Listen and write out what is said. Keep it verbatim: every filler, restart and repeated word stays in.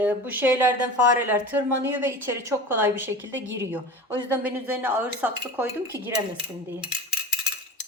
Bu şeylerden fareler tırmanıyor ve içeri çok kolay bir şekilde giriyor. O yüzden ben üzerine ağır saksı koydum ki giremesin diye.